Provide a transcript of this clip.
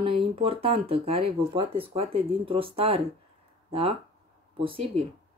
Importantă care vă poate scoate dintr-o stare. Da? Posibil.